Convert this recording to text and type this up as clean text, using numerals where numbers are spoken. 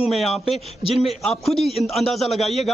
है यहाँ पे, जिनमें आप खुद ही अंदाज़ा लगाइएगा।